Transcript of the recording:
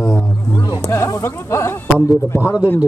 පන්දුවට පහර දෙන්න.